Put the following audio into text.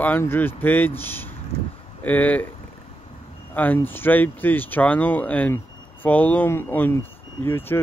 Andrew's page and subscribe to his channel and follow him on YouTube.